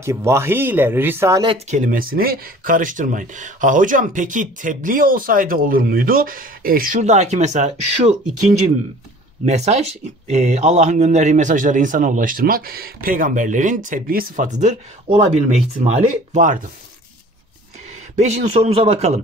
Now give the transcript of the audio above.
Vahiy ile risalet kelimesini karıştırmayın. Ha hocam peki tebliğ olsaydı olur muydu? Şuradaki mesela şu ikinci mesaj, Allah'ın gönderdiği mesajları insana ulaştırmak peygamberlerin tebliğ sıfatıdır. Olabilme ihtimali vardı. Beşinci sorumuza bakalım.